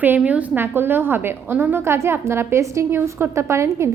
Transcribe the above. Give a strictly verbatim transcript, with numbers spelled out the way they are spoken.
Frame use না করলেও হবে। অন্যান্য কাজে আপনারা পেস্টিং ইউজ করতে পারেন, কিন্তু।